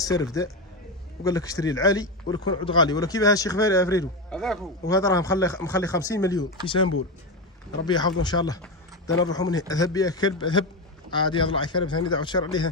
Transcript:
السرف ده وقال لك اشتري العالي ولا يكون عود غالي ولا كيف الشيخ فريدو. هذاك هو. وهذا راه مخلي 50 مليون في سامبول، ربي يحفظه ان شاء الله. دانا نروحوا من اذهب يا كلب اذهب، عادي يطلع كلب ثاني دعوه شر عليها.